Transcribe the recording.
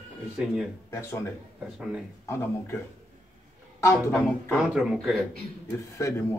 Le Seigneur personnel. Personnel. Entre dans mon cœur. Entre dans mon cœur. Entre mon cœur. Et fais de moi.